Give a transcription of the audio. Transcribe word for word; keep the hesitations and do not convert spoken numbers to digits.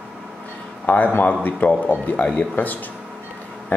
I have marked the top of the iliac crest.